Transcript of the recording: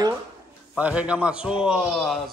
Para arregaçou.